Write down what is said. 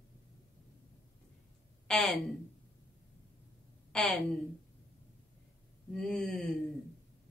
N, N, N.